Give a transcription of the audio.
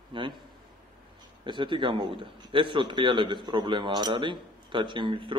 აი, ესეთი გამოვიდა. ეს რო ტრიალებდეს პრობლემა არ არის, დაჭიმვის დროს.